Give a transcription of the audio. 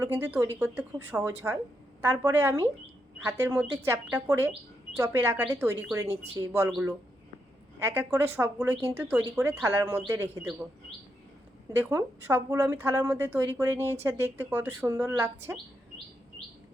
কিন্তু তৈরি করতে খুব সহজ হয়। তারপরে আমি হাতের মধ্যে চ্যাপটা করে চপের আকারে তৈরি করে নিচ্ছি বলগুলো। এক এক করে সবগুলো কিন্তু তৈরি করে থালার মধ্যে রেখে দেবো। দেখুন, সবগুলো আমি থালার মধ্যে তৈরি করে নিয়েছি আর দেখতে কত সুন্দর লাগছে।